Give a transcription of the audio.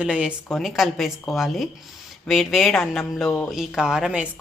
వేసుకొని కలిపేసుకోవాలి. వేడి వేడి అన్నంలో ఈ కారం వేసుకొని.